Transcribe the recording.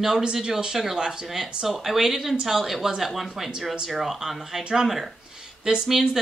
No residual sugar left in it, so I waited until it was at 1.00 on the hydrometer. This means that